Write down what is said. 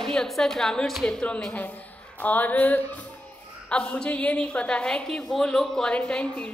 भी अक्सर ग्रामीण क्षेत्रों में है और अब मुझे ये नहीं पता है कि वो लोग क्वारंटाइन।